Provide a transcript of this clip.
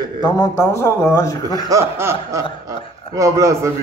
Então montar um zoológico. Um abraço, amigo.